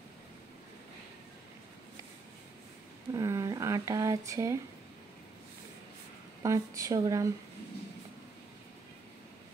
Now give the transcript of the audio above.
আর আটা আছে 500 গ্রাম।